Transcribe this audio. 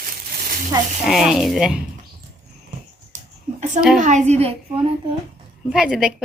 এই যে। আচ্ছা, ভাইজি দেখবো না তো? ভাইজি দেখবে।